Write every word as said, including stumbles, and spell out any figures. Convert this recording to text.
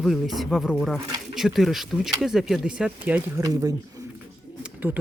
Дивились в Аврора чотири штучки за п'ятдесят п'ять гривень. Тут.